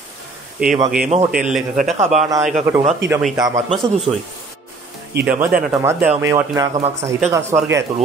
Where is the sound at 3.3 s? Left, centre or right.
Centre.